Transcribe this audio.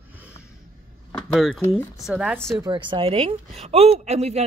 Very cool. So that's super exciting. Oh, and we've got